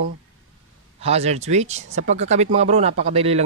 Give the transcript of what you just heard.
Hazard switch. Sa pagkakabit mga bro, napakadali lang.